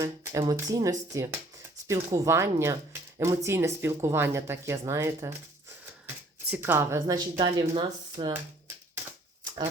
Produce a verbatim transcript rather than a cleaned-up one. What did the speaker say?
Емоційності, спілкування, емоційне спілкування таке, знаєте, цікаве. Значить, далі в нас. е,